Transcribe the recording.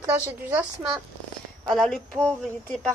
Là, j'ai du jasmin. Voilà, le pauvre, il était